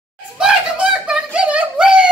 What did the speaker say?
It's Mike and Mark back again, and we